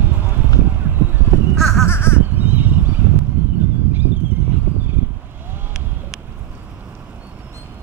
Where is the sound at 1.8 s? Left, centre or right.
Left.